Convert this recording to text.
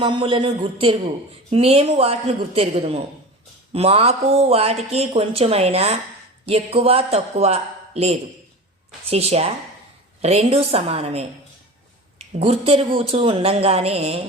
మమ్ములను గుర్తెరుగు, మేము వాటిని గుర్తెరుగుదుము. మాకు వాటికి కొంచెమైనా ఎక్కువ తక్కువ లేదు. శిష్య, రెండూ సమానమే. గుర్తెరుగుచూ ఉండంగానే.